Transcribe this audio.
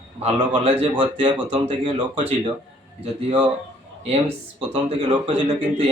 ভালো কলেজে ভর্তি হওয়া প্রথম থেকে লক্ষ্য ছিল, যদিও এইমস প্রথম থেকে লক্ষ্য ছিল, কিন্তু।